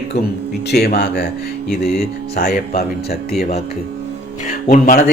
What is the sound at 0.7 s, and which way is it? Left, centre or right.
Speech, left.